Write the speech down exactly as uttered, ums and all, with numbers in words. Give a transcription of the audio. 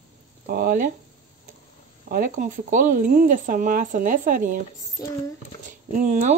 Olha. Olha como ficou linda essa massa, né, Sarinha? Sim. E não